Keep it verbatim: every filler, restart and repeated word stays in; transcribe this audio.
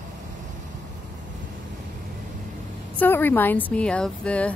So it reminds me of the